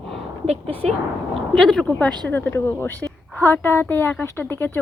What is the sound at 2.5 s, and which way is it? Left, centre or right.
A woman's voice, left.